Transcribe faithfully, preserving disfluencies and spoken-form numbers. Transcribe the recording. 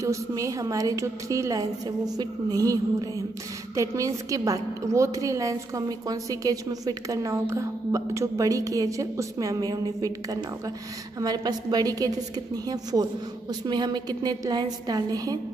कि उसमें हमारे जो थ्री लाइन्स है वो फिट नहीं हो रहे हैं। That means कि बाकी वो थ्री लाइन्स को हमें कौन सी केज में फिट करना होगा, जो बड़ी केज है उसमें हमें उन्हें फिट करना होगा। हमारे पास बड़ी केजेस कितनी हैं, फोर, उसमें हमें कितने लाइन्स डालने हैं।